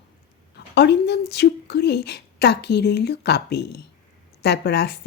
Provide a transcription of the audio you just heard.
অরিন্দম চুপ করে তাকিয়ে রইল কাপে। তারপর আস্তে